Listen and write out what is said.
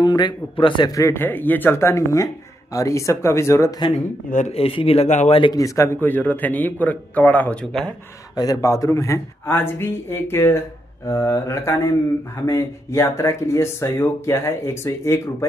Room पूरा separate है, ये चलता नहीं है और इस सब का भी ज़रूरत है नहीं। इधर एसी भी लगा हुआ है लेकिन इसका भी कोई ज़रूरत है नहीं, पूरा कबाड़ा हो चुका है। और इधर बाथरूम है। आज भी एक लड़का ने हमें यात्रा के लिए सहयोग किया है 101 रुपये।